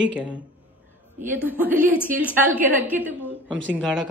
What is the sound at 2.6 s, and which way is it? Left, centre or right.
Speech, centre.